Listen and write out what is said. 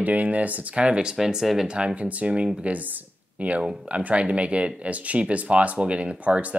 Doing this, it's kind of expensive and time consuming because, you know, I'm trying to make it as cheap as possible getting the parts that